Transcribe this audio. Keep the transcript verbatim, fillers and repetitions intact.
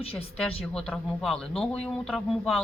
Участь, теж його травмували, ногу йому травмували.